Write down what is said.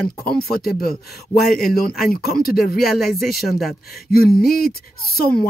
Uncomfortable while alone, and you come to the realization that you need someone.